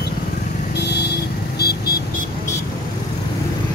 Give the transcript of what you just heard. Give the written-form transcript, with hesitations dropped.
(no speech)